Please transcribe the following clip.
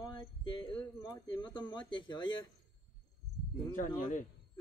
Ces wb mob ces muab tuaj mob ces xyov yog. Tso nyiam li.